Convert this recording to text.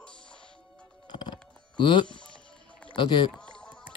Whoop. Okay.